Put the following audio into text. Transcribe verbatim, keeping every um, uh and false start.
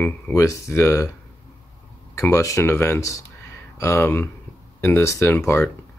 With the combustion events um, in this thin part.